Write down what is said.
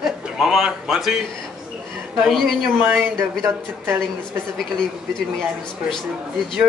In my mind, my team? No, in your mind, without telling specifically between Miami and Spurs, did your